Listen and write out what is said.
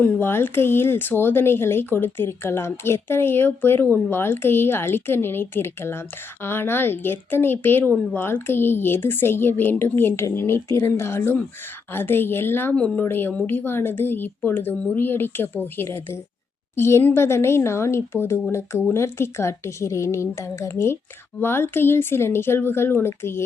உன் வாழ்க்கையில் சோதனைகளை கொடுத்திருக்கலாம். எத்தனையோ பேர் உன் வாழ்க்கையை அழிக்க நினைத்திருக்கலாம். ஆனால் எத்தனை பேர் உன் வாழ்க்கையை எது செய்ய வேண்டும் என்று நினைத்திருந்தாலும் அதையெல்லாம் உன்னுடைய முடிவானது இப்பொழுது முறியடிக்கப் போகிறது என்பதனை நான் இப்போது உனக்கு உணர்த்தி காட்டுகிறேன். என் தங்கமே, வாழ்க்கையில் சில நிகழ்வுகள் உனக்கு.